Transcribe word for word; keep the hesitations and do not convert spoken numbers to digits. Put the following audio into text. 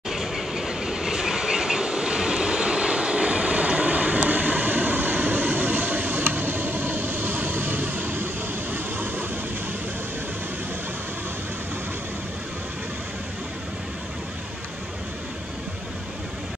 (no speech)